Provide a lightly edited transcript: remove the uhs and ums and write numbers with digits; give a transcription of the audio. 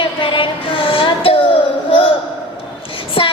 Wabarakatuh.